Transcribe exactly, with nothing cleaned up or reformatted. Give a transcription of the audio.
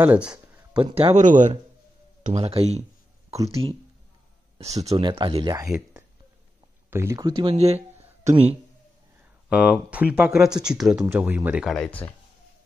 आलंच, पण त्याबरोबर तुम्हाला काही कृती सुचवण्यात आलेल्या आहेत. पहिली कृती म्हणजे तुम्ही फुलपाखराचं चित्र तुमच्या वहीमध्ये काढायचं आहे.